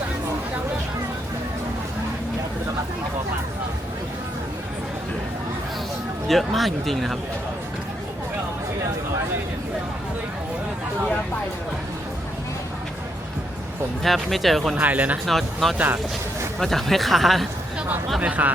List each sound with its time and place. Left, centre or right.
6.2 s speech: centre
14.0 s speech: centre
14.8 s speech: right
15.3 s speech: centre
18.2 s speech: right